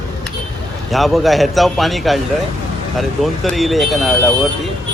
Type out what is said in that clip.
ह्या बघा, ह्याचा पाणी काढलंय. अरे दोन तर येईल एका नारळावरती.